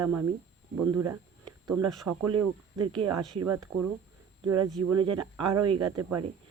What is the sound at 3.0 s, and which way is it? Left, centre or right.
Speech, right.